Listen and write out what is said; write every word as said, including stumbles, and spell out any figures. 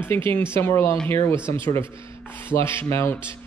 I'm thinking somewhere along here with some sort of flush mount.